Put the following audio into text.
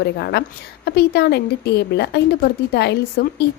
കാണാം. അപ്പോൾ ഇതാണ് എന്റെ ടേബിള്. അതിന്റെ പുറത്ത് ഈ ടൈൽസും ഈ